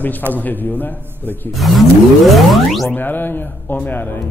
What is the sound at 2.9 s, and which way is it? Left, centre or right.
A man's voice, left.